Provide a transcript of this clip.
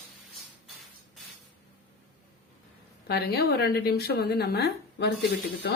பாருங்க, ஒரு 2 நிமிஷம் வந்து நம்ம வறுத்து விட்டுக்கிட்டோம்.